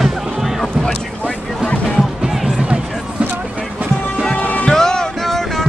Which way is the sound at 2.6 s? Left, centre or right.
Right.